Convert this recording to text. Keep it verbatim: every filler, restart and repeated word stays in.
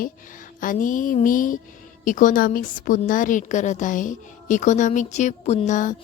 आणि मी इकॉनॉमिक्स पुन्हा रीड करत आहे. इकॉनॉमिकचे पुन्हा.